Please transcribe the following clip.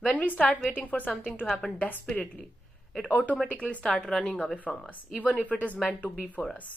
When we start waiting for something to happen desperately, it automatically starts running away from us, even if it is meant to be for us.